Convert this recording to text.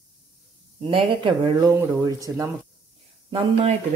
നെകക്ക വെള്ളവും കൂടെ ഒഴിച്ച് നമുക്ക് നന്നായിട്ട്.